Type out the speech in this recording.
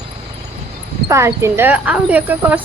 പാലത്തിന്റെ അവിടെയൊക്കെ കുറച്ച്.